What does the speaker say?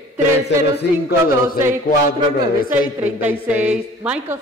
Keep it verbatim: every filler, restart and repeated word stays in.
tres cero cinco, dos seis cuatro, nueve seis tres seis. Michael.